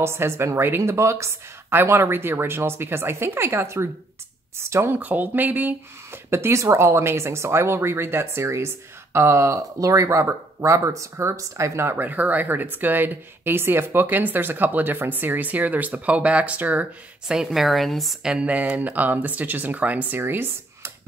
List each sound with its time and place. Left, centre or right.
0.0 s speech: right
1.7 s speech: right
4.9 s speech: right
6.3 s speech: right
12.0 s speech: right
17.5 s a woman's voice: centre
18.2 s speech: centre
20.2 s speech: right